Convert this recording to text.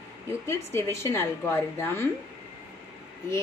Euclid's division algorithm.